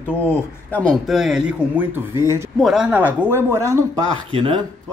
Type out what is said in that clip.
A montanha ali com muito verde. Morar na Lagoa é morar num parque, né?